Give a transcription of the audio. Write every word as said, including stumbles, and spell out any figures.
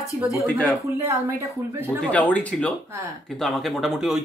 ছিল যে ওইভাবে খুললে আলমারিটা খুলবে, বুদ্ধিটা ওরই ছিল, কিন্তু আমাকে মোটামুটি ওই।